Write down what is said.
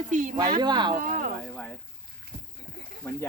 สี่ ไหวหรือเปล่า ไหวไหว เหมือน